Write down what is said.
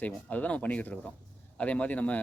செய்வோம். அதுதான் நம்ம பண்ணிக்கிட்டு இருக்கிறோம். அதே மாதிரி நம்ம.